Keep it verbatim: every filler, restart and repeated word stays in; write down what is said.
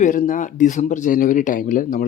വരുന്ന ഡിസംബർ ജനുവരി ടൈമിൽ നമ്മൾ.